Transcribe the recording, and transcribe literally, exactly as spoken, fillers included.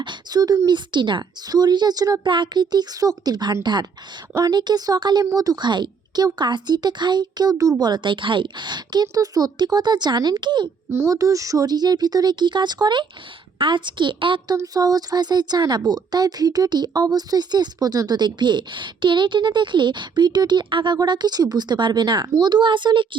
শুধু মিষ্টি না, শরীরের জন্য প্রাকৃতিক শক্তির ভাণ্ডার। অনেকে সকালে মধু খায়, কেউ কাশিতে খায়, কেউ দুর্বলতায় খায়। কিন্তু সত্যি কথা জানেন কি, মধু শরীরের ভিতরে কি কাজ করে? আজকে একদম সহজ ভাষায় জানাবো, তাই ভিডিওটি অবশ্যই শেষ পর্যন্ত দেখবে। টেনে টেনে দেখলে ভিডিওটির আগাগোড়া কিছুই বুঝতে পারবে না। মধু আসলে কি?